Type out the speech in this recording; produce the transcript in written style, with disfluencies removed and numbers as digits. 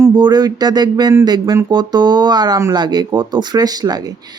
ভোরে উঠটা দেখবেন, দেখবেন কত আরাম লাগে, কত ফ্রেশ লাগে।